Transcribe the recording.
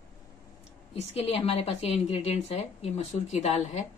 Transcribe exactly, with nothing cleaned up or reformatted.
इसके लिए हमारे पास ये इंग्रेडिएंट्स है। ये मसूर की दाल है।